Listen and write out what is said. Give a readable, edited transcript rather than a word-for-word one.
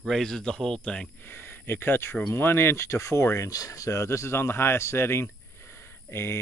Raises the whole thing. It cuts from 1 inch to 4 inch. So this is on the highest setting.